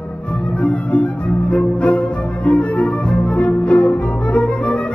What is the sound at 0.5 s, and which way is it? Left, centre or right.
Music, left.